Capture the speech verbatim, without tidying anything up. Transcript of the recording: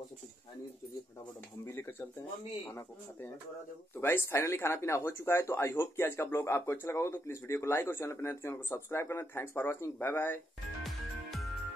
कुछ खाया नहीं, तो चलिए फटाफट अब हम भी लेकर चलते हैं, खाना को खाते हैं। तो गाइस फाइनली खाना पीना हो चुका है। तो I hope कि आज का ब्लॉग आपको अच्छा लगा हो तो प्लीज वीडियो को लाइक और चैनल पर नए तो चैनल को सब्सक्राइब करना। Thanks for watching, bye bye.